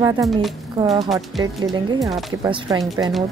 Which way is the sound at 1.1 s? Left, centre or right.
Centre.